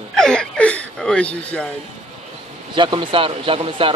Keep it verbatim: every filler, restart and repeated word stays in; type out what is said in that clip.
Oi, Xixane. Já começaram, já começaram.